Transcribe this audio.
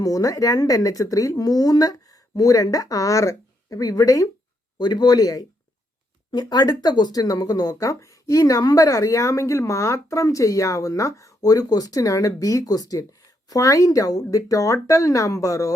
3, 2 NH3-യിൽ 3 3 2 6. അപ്പൊ ഇവിടെയും ഒരുപോലെയായി. ഇനി അടുത്ത ക്വസ്റ്റ്യൻ നമുക്ക് നോക്കാം. ഈ നമ്പർ അറിയാമെങ്കിൽ മാത്രം ചെയ്യാവുന്ന ഒരു ക്വസ്റ്റ്യൻ ആണ് B question. Find out the total number.